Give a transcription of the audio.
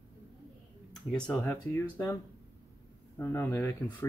I guess I'll have to use them. I don't know, maybe I can free.